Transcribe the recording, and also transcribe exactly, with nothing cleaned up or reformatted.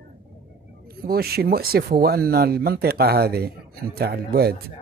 والشيء المؤسف هو أن المنطقة هذه نتاع الواد.